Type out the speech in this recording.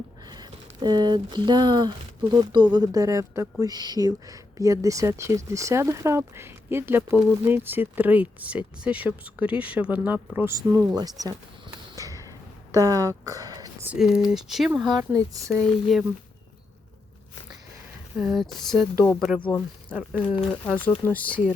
Для плодових дерев та кущів 50-60 грам і для полуниці 30. Це щоб скоріше вона проснулася. Так, чим гарний це добриво азотно-сірне?